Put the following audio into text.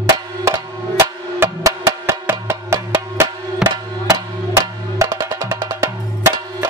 (no speech)